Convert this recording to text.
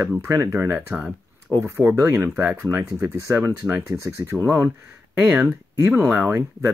Have been printed during that time, over 4 billion in fact, from 1957 to 1962 alone, and even allowing that